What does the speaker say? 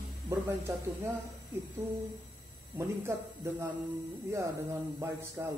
Bermain caturnya itu meningkat dengan baik sekali.